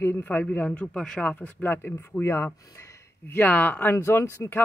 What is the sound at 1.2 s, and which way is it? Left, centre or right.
Speech, left.